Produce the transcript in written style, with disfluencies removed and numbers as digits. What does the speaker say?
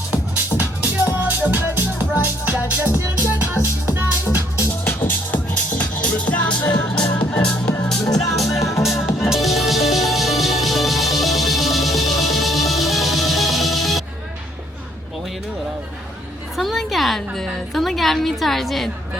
Bana geliyorlar abi. Sana geldi. Sana gelmeyi tercih etti.